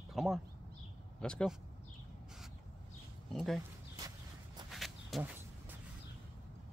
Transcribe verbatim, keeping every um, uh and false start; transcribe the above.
Come on. Let's go. Okay. Come on.